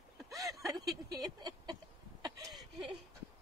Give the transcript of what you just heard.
มันหิน